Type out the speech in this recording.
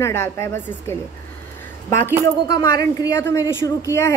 ना डाल पाए, बस इसके लिए। बाकी लोगों का मारण क्रिया तो मैंने शुरू किया है।